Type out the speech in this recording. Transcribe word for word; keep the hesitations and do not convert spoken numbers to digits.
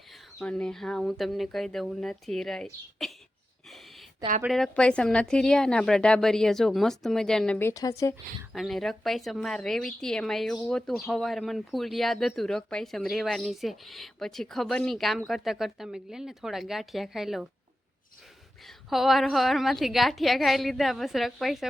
અને હા, હું તમને કહી દઉં, નથી રહી. તો આપણે રખપાઈસમ નથી રહ્યા અને આપણા ડાબરિયા જો મસ્ત મજાના બેઠા છે. અને રખપાઈસમ મારે રહેવી હતી, એમાં એવું હતું, સવારે મને ફૂલ યાદ હતું રખપાઈસમ રહેવાની છે. પછી ખબર નહીં, કામ કરતાં કરતાં મેં લે ને થોડા ગાંઠિયા ખાઈ લઉં. સવાર સવારમાંથી ગાંઠિયા ખાઈ લીધા, બસ રખપાઈસમ.